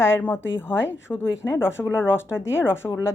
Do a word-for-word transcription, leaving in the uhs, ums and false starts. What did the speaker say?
চায়ের মতোই হয়, শুধু এখানে রসগোল্লার রসটা দিয়ে রসগোল্লা।